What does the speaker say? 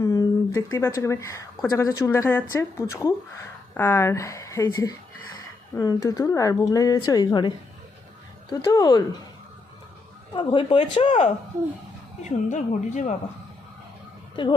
দেখতেই পাচ্ছ কেমন খোঁচা খোঁচা চুল দেখা যাচ্ছে পুচকু। আর এই যে তুতুল আর বুবলাই রয়েছে ওই ঘরে। তুতুল, ঘড়ি পড়েছ? কি সুন্দর ঘড়ি রে বাবা। তুই।